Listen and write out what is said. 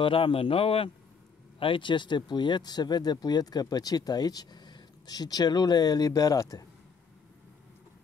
O ramă nouă, aici este puiet, se vede puiet căpăcit aici și celule eliberate.